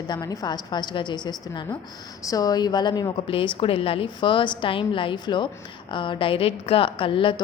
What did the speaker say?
చేద్దామని ఫాస్ట్ ఫాస్ట్గా చేసేస్తున్నాను. సో ఇవాళ మేము ఒక ప్లేస్ కూడా వెళ్ళాలి. ఫస్ట్ టైం లైఫ్లో డైరెక్ట్గా కళ్ళతో.